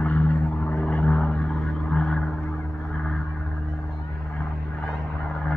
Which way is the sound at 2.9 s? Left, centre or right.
Centre.